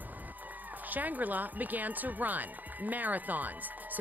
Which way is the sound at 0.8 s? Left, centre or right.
Right.